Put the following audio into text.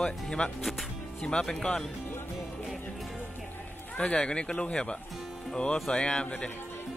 ยหิมะ หิมะเป็นก้อน ถ้าใหญ่กว่านี้ก็ลูกเห็บอ่ะ โอ้สวยงามเลยเด็ก